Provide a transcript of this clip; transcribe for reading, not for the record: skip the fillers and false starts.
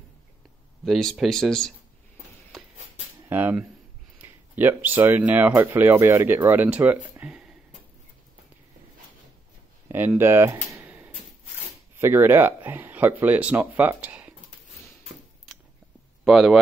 These pieces. Yep, so now hopefully I'll be able to get right into it and figure it out. Hopefully it's not fucked. By the way,